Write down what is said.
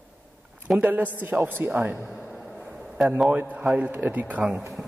Und er lässt sich auf sie ein. Erneut heilt er die Kranken.